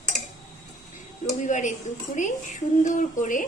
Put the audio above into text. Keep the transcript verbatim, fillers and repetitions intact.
রবিবারের দুপুরে সুন্দর করে।